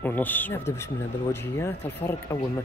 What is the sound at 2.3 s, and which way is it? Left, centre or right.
Speech, centre.